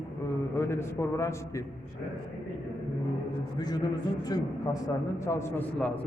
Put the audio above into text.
Öyle bir spor branşı ki vücudunuzun tüm kaslarının çalışması lazım.